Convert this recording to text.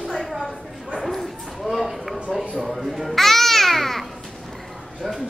Well, let's hope so. I mean, Ah!